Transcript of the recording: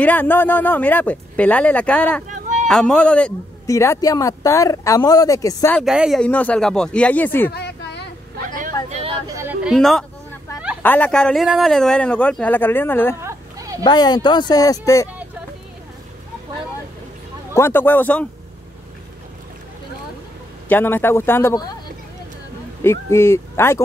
Mira, no, no, no, mira pues, pelale la cara a modo de tirate a matar, a modo de que salga ella y no salga vos. Y allí sí. No, a la Carolina no le duelen los golpes, a la Carolina no le duelen. Vaya, entonces, ¿cuántos huevos son? Ya no me está gustando porque... Ay, con